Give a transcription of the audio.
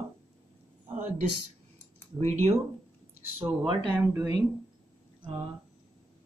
This video. So what I am doing,